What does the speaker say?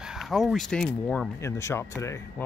How are we staying warm in the shop today? Well,